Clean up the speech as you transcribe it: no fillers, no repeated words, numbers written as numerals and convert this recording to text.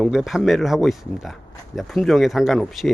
정도에 판매를 하고 있습니다. 품종에 상관없이.